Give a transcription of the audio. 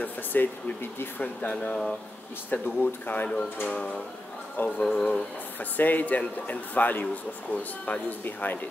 The facade will be different than Histadrut kind of facade and values, of course, values behind it.